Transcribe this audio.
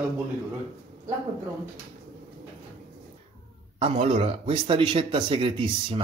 Bollitore. L'acqua è pronta. Amo, allora, questa ricetta segretissima.